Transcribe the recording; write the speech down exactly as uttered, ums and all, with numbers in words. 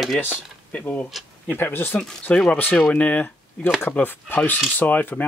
A B S, a bit more impact resistant. So you've got rubber seal in there. You've got a couple of posts inside for mounting.